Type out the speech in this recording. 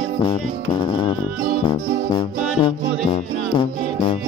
Para poder.